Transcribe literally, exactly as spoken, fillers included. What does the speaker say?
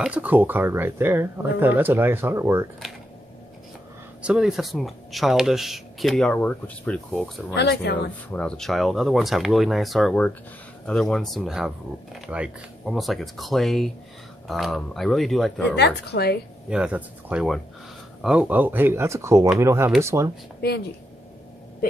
That's a cool card right there. I like that. That's a nice artwork. Some of these have some childish kiddie artwork, which is pretty cool because it reminds me of like one. when I was a child. Other ones have really nice artwork. Other ones seem to have like almost like it's clay. Um, I really do like the artwork. That's clay. Yeah, that's, that's the clay one. Oh, oh, hey, that's a cool one. We don't have this one. Banji.